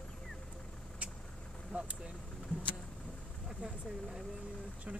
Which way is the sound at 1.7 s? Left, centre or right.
Right.